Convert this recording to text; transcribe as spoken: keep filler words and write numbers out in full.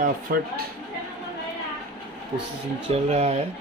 फटाफट प्रोसेसिंग चल रहा है।